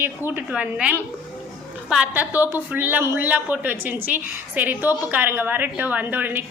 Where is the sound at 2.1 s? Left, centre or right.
Right.